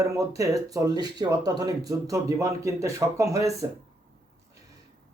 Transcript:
মধ্যে 40টি অত্যাধুনিক যুদ্ধ বিমান কিনতে সক্ষম হয়েছে।